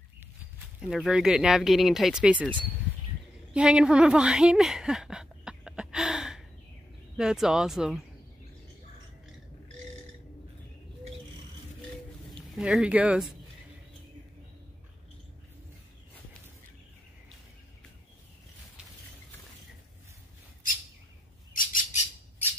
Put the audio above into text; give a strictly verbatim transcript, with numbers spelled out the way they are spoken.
And they're very good at navigating in tight spaces. You hanging from a vine? That's awesome. There he goes.